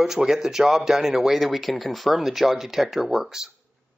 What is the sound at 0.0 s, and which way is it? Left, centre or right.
Speech, centre.